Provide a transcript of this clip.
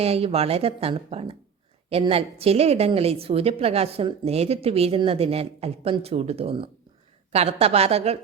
വളരെ തണുപ്പാണ്. എന്നാൽ ചിലയിടങ്ങളിൽ സൂര്യപ്രകാശം നേരിട്ട് വീഴുന്നതിനാൽ അല്പം ചൂട് തോന്നും. കറുത്ത പാറകൾ.